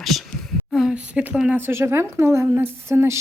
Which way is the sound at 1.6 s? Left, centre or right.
Right.